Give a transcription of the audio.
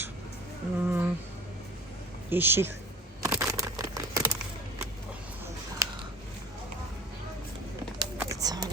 Yeşil. Bir tane.